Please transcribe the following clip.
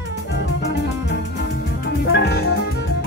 (no speech)